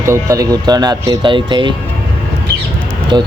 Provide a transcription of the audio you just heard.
14 તારીખ ઉત્તરાયણ, આ 13 તારીખ થઈ. 14.